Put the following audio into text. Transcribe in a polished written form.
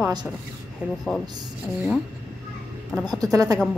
ب10. حلو خالص. أيوه أنا بحط 3 جنب.